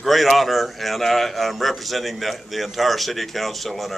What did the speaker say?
Great honor, and I'm representing the entire City Council and